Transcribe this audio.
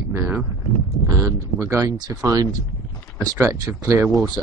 Now, and we're going to find a stretch of clear water.